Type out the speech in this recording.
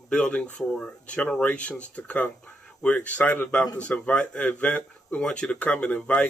Building for generations to come. We're excited about this event. We want you to come and invite.